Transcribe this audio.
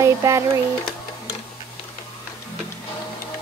Batteries.